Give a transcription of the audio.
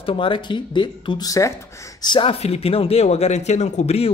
Tomara que dê tudo certo. Se, ah, Felipe, não deu, a garantia não cobriu,